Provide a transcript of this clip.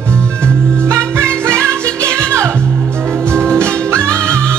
My friends say I should give him up, but